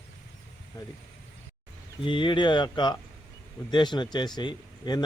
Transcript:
అది ఈ వీడియో యొక్క ఉద్దేశం వచ్చేసి ఏంటంటే.